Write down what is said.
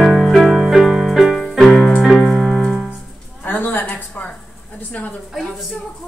I don't know that next part. I just know how the Are you still recording?